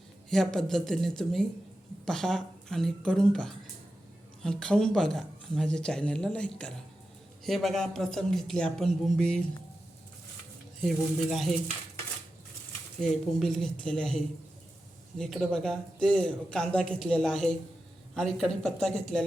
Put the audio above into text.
ह्या पद्धतीने तुम्ही पहा आणि करून पहा आणि खाऊन बघा. माझ्या चॅनलला लाईक करा. हे बघा, प्रथम घेतले आपण बोंबील. हे बोंबील आहे, हे बोंबील घेतलेले आहे. इकडं बघा, ते कांदा घेतलेला आहे आणि कढीपत्ता घेतलेला.